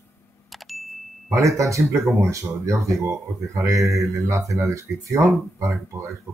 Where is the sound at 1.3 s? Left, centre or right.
Right.